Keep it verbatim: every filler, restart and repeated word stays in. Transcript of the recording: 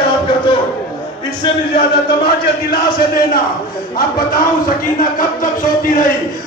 आपका तो इससे भी ज्यादा तमाचे दिला से देना। आप बताऊं सकीना कब तक सोती रही?